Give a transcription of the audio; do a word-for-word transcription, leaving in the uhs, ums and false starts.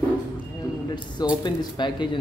And let's open this package.